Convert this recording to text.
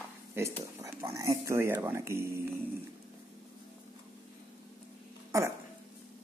Esto, pues pone esto y ahora pone aquí. Hola.